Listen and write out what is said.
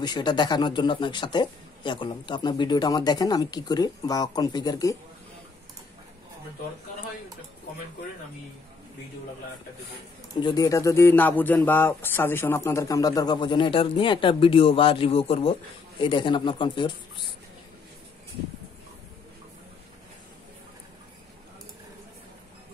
বিষয়টা দেখানোর জন্য আপনার সাথে ইয়া করলাম। তো আপনার ভিডিওটা আমার দেখেন আমি কি করি বা কনফিগার কি। দরকার হয় কমেন্ট করেন, আমি ভিডিও লাগলে আরেকটা দেব। যদি এটা যদি না বুঝেন বা সাজেশন আপনাদেরকে আমরা দরকার প্রয়োজন এটা নিয়ে একটা ভিডিও বা রিভিউ করব। এই দেখেন আপনার কনফিগার।